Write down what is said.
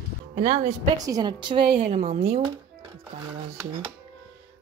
En na de inspectie zijn er twee helemaal nieuw. Dat kan je wel zien.